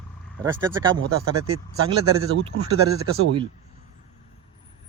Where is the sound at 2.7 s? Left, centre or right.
Right.